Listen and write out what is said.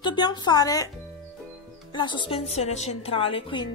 Dobbiamo fare la sospensione centrale, quindi.